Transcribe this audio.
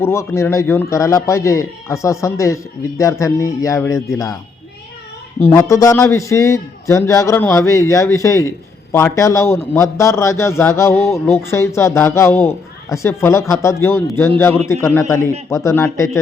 पूर्वक निर्णय घेऊन करायला पाहिजे, असा संदेश विद्यार्थ्यांनी यावेळेस दिला. मतदानाविषयी जनजागरण व्हावे याविषयी पाट्या लावून "मतदार राजा जागा हो, लोकशाहीचा धागा हो" असे फलक हातात घेऊन जनजागृती करण्यात आली. पथनाट्याच्या.